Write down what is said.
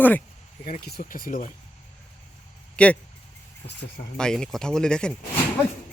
এখানে কিছু একটা ছিল ভাই। কে? আস্তে আস্তে। ভাই, এনি কথা বলে দেখেন।